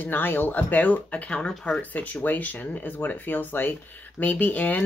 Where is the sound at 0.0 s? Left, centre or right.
Left.